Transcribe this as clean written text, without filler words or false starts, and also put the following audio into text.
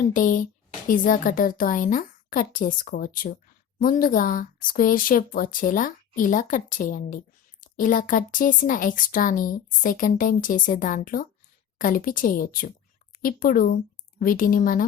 అంటే పిజ్జా కటర్తో అయినా కట్ చేసుకోవచ్చు. ముందుగా స్క్వేర్ షేప్ వచ్చేలా ఇలా కట్ చేయండి. ఇలా కట్ చేసిన ఎక్స్ట్రాని సెకండ్ టైం చేసే దాంట్లో కలిపి చేయొచ్చు. ఇప్పుడు వీటిని మనం